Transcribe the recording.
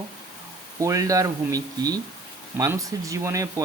পোল্ডার ভূমি কি? মানুষের জীবনে।